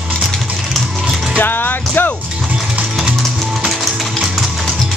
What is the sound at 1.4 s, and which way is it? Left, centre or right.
Music, left.